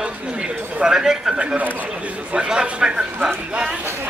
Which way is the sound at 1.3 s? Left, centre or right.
Right.